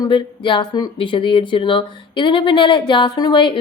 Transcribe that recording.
മുൻപിൽ ജാസ്മിൻ വിശദീകരിച്ചിരുന്നു. ഇതിനു പിന്നാലെ ജാസ്മിനുമായി